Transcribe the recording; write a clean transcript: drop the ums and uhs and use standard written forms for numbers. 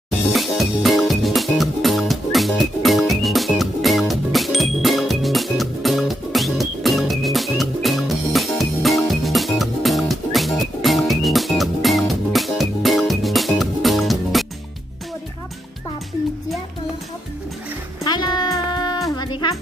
สวัสดีครับปาปีเจี๊ยบมาแล้วครับ ฮัลโหล สวัสดีครับ